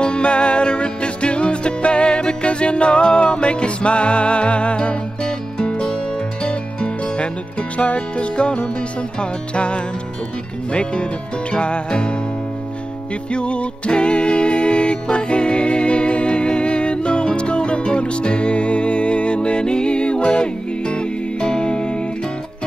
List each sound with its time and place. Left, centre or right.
0.0 s music: left
5.2 s music: left
13.3 s music: left